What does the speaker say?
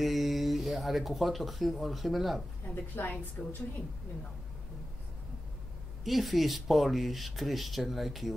והלקוחות הולכים אליו. And the clients go to him. If he's Polish Christian like you,